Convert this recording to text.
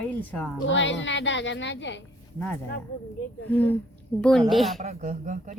Oil છે આ. Oil ના ડાઘા ના જાય. ના જાય. બુંડે. આપણા ઘ ઘ કરી.